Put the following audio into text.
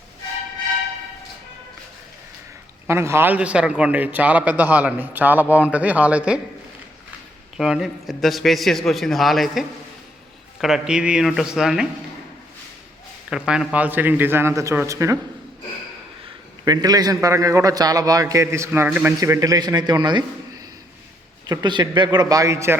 మనకు హాల్ చూసారనుకోండి, చాలా పెద్ద హాల్ అండి, చాలా బాగుంటుంది హాల్ అయితే. చూడండి, పెద్ద స్పేసియస్గా వచ్చింది హాల్ అయితే. ఇక్కడ టీవీ యూనిట్ వస్తుందండి. ఇక్కడ పైన fall ceiling design అంతా చూడొచ్చు మీరు. వెంటిలేషన్ పరంగా కూడా చాలా బాగా కేర్ తీసుకున్నారండి. మంచి వెంటిలేషన్ అయితే ఉన్నది. చుట్టూ సెట్ బ్యాక్ కూడా బాగా ఇచ్చారు.